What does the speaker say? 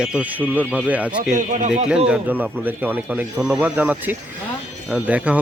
এত সুন্দরভাবে আজকে দেখলেন, যার জন্য আপনাদেরকে অনেক অনেক ধন্যবাদ জানাচ্ছি। দেখা হবে।